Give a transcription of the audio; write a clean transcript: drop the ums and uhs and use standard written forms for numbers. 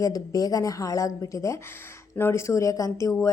ಅದು ಬೇಗನೆ ಹಾಳಾಗಿಬಿಟ್ಟಿದೆ. ನೋಡಿ, ಸೂರ್ಯಕಾಂತಿ ಹೂವು.